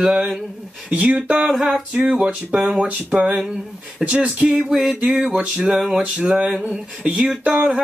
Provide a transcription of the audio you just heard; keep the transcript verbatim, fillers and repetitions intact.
Learn. You don't have to watch it burn, watch it burn. Just keep with you what you learn, what you learn. You don't have.